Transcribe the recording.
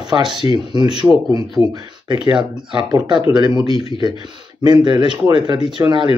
Farsi un suo Kung Fu, perché ha portato delle modifiche, mentre le scuole tradizionali.